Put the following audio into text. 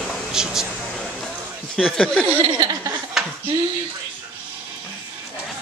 You should.